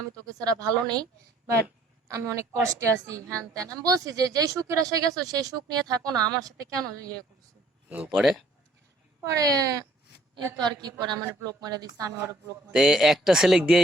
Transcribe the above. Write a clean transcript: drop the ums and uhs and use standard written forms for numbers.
আমি তোকে ছাড়া ভালো নেই, বাট আমি অনেক কষ্টে আছি, হ্যান ত্যান। আমি বলছি যে যেই সুখের আশায় গেছো সেই সুখ নিয়ে থাকো না, আমার সাথে কেন ইয়ে করছো? পরে? পরে এ তো আর কি, পরে আমার ব্লক মারা দিচ্ছে, আমি ওর ব্লক মারা। তে একটা ছেলে দিয়ে।